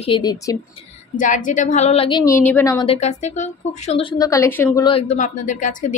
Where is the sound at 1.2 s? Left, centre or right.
Left.